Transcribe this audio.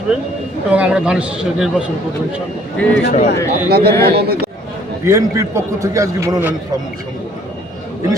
এবং আমরা ধানের শীষে নির্বাচন করবো ইনশাআল্লাহ। বিএনপির পক্ষ থেকে আজকে মনোনয়ন ফর্ম সংগ্রহ করলাম।